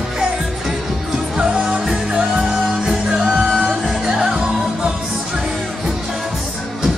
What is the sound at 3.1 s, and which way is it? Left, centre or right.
Music, centre.